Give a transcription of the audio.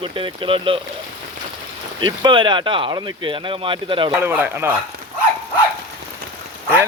കുട്ടി നിൽക്കണുണ്ടോ? ഇപ്പൊ വരാ കേട്ടോ, അവിടെ നിൽക്ക്, എന്നൊക്കെ മാറ്റി തരാം. അവിടെ ഇവിടെ കണ്ടോ?